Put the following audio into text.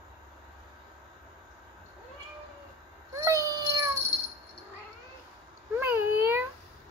Meow. Meow.